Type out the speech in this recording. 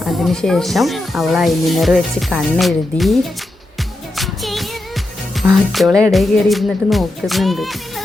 അതിനുശേഷം അവൾ ഐലൈനർ വെച്ച് കണ്ണെഴുതി. മറ്റോളെ ഇടയിൽ കയറി ഇരുന്നിട്ട് നോക്കുന്നുണ്ട്.